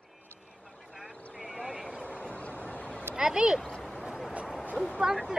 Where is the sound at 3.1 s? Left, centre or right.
Centre.